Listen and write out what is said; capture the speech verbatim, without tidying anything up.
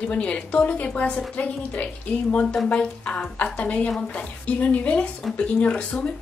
Tipo de niveles, todo lo que pueda hacer trekking y trail y mountain bike a, hasta media montaña. Y los niveles, un pequeño resumen.